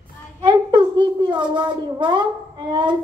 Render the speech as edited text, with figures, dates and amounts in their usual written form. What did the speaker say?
I help to keep your body warm and.